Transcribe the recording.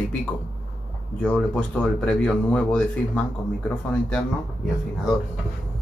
Y pico. Yo le he puesto el previo nuevo de Fishman con micrófono interno y afinador.